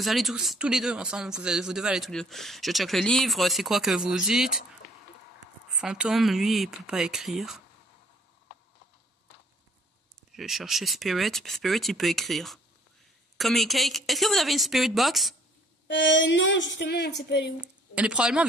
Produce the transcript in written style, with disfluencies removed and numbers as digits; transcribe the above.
Vous allez tous les deux ensemble, vous devez aller tous les deux. Je check le livre, c'est quoi que vous dites? Fantôme, lui, il peut pas écrire. Je vais chercher Spirit. Spirit, il peut écrire. Communicate. Est-ce que vous avez une Spirit Box? Non, justement, on sait pas elle est où. Elle est probablement.